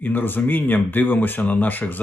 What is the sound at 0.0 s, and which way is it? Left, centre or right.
Speech, left.